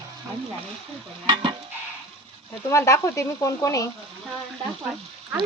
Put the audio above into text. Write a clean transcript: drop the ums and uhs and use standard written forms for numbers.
तर तुम्हाला दाखवते मी कोण कोण आहे.